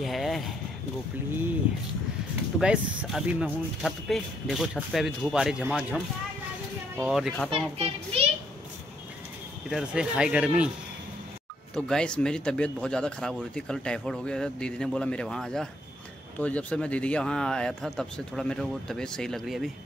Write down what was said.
है गोपली। तो गाइस अभी मैं हूँ छत पे, देखो छत पे अभी धूप आ रही झमाझम, और दिखाता हूँ आपको इधर से हाई गर्मी। तो गाइस मेरी तबीयत बहुत ज़्यादा ख़राब हो रही थी, कल टाइफाइड हो गया था। दीदी ने बोला मेरे वहाँ आ जा, तो जब से मैं दीदी के वहाँ आया था तब से थोड़ा मेरे वो तबीयत सही लग रही है अभी।